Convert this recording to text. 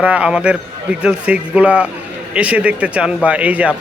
আমাদের পিক্সেল 6গুলা এসে দেখতে চান বা এই যে।